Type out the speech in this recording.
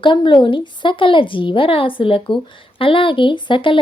లోకంలోని సకల జీవరాశులకు అలాగే సకల.